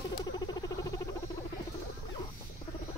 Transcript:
(no speech)